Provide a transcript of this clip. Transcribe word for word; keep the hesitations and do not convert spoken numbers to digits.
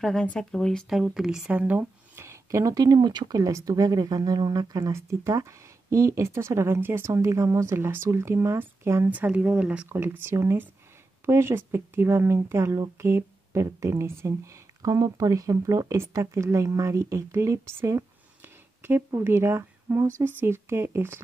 Fragancia que voy a estar utilizando, que no tiene mucho que la estuve agregando en una canastita, y estas fragancias son, digamos, de las últimas que han salido de las colecciones, pues respectivamente a lo que pertenecen, como por ejemplo esta que es la Imari Eclipse, que pudiéramos decir que es